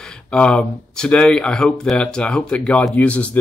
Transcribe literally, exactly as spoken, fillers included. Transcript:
Um, today, I hope that I hope that God uses this.